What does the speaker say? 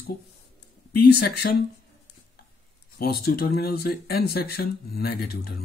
को P section positive terminal से, N section negative terminal.